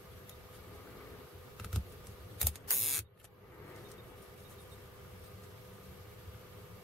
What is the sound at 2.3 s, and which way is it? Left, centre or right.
Mechanisms, centre.